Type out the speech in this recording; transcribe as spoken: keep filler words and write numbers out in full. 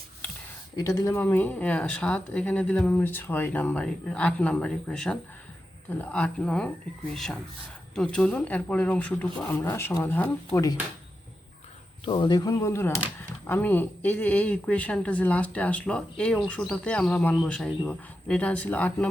এটা দিলাম আমি সাত, এখানে দিলাম আমি ছয় নাম্বার, আট নাম্বার ইকুয়েশান, তাহলে আট নং ইকুয়েশান। তো চলুন এরপরের অংশটুকু আমরা সমাধান করি। তো দেখুন বন্ধুরা, আমি এই যে এই ইকুয়েশানটা যে লাস্টে আসলো, এই অংশটাতে আমরা মান বসাই দিব। এটা ছিল আট।